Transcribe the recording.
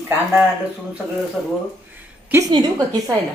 कांदा, लसूण सगळं सर्व. किसनी देऊ का किसायला?